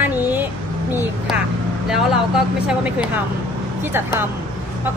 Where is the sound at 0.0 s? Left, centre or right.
Centre.